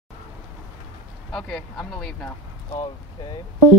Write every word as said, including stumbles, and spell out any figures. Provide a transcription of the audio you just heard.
Okay, I'm gonna leave now. Okay.